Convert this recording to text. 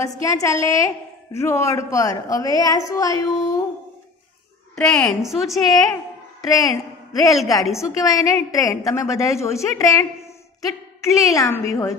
બસ ક્યાં ચાલે? રોડ પર. હવે આ શું આવ્યું? ટ્રેન. શું છે? ટ્રેન, રેલગાડી. શું કહેવાય એને? ટ્રેન. તમે બધાએ જોઈ છે ટ્રેન? કેટલી લાંબી હોય.